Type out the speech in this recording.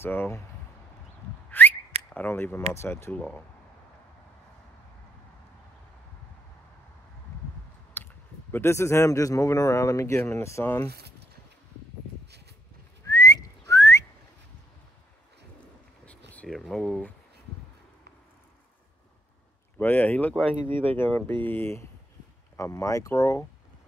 So I don't leave him outside too long. But this is him just moving around. Let me get him in the sun. Just see him move. But yeah, he looked like he's either going to be a micro.